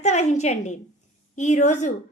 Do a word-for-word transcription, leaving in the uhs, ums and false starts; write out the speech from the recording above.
వహించండి. ఈరోజు.